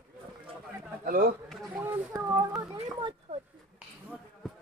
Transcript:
Hello.